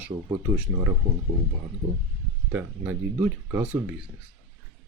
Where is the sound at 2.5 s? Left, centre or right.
Right.